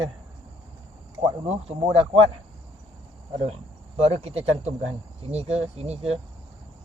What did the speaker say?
Kuat dulu, tumbuh dah kuat. Aduh, baru kita cantumkan. Sini ke, sini ke.